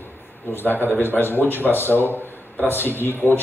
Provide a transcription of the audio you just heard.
Nos dá cada vez mais motivação para seguir, continuar.